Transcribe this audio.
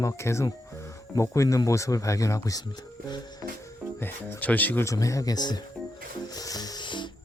막 계속 먹고 있는 모습을 발견하고 있습니다. 네, 절식을 좀 해야겠어요.